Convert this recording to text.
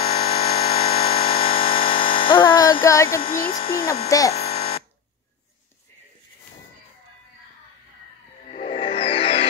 Oh god, the green screen of death.